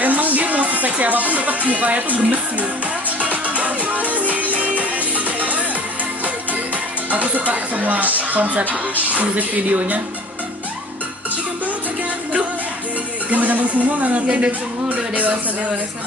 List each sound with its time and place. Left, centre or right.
0.0 s music: right
7.1 s speech: right
13.3 s speech: right
14.9 s a sound: right